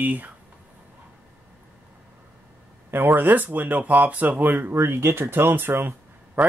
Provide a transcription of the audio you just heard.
And where this window pops up, where you get your tones from, right